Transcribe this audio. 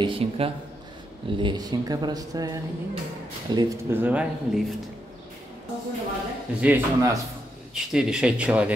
Лесенка. Лесенка простая. И лифт. Вызываем лифт. Здесь у нас 4-6 человек.